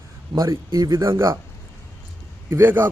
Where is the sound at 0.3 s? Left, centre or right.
Right.